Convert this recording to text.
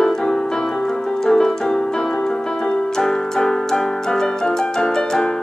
(no speech)